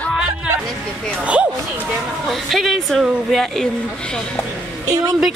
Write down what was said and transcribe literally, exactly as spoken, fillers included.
Hey guys, so we are in Aeon Big.